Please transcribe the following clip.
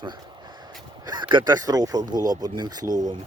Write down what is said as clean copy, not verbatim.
Катастрофа була б, одним словом.